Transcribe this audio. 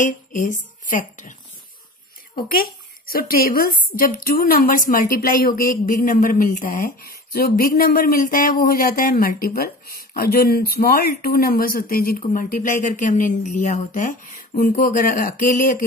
Is factor. Okay, so tables जब two numbers multiply होके एक बिग नंबर मिलता है, जो बिग नंबर मिलता है वो हो जाता है मल्टीपल, और जो small two numbers होते हैं जिनको मल्टीप्लाई करके हमने लिया होता है उनको अगर अकेले अकेले।